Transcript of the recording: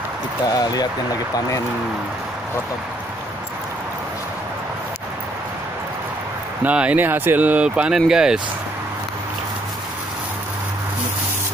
Kita lihat yang lagi panen rotok. Nah, ini hasil panen guys.